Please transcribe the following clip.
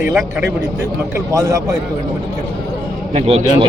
எல்லாம் கடைபிடித்து மக்கள் பாதுகாப்பாக இருக்க வேண்டும் என்று கேட்டுக்கொள்கிறேன்.